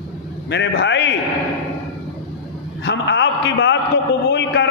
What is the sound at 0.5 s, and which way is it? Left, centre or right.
Speech, left.